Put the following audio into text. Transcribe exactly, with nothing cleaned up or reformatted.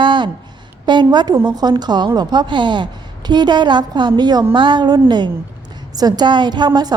าน เป็นวัตถุมงคลของหลวงพ่อแพรที่ได้รับความนิยมมากรุ่นหนึ่ง สนใจทักมาส